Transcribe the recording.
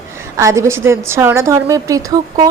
আদিবাসীদের সারনা ধর্মের পৃথক।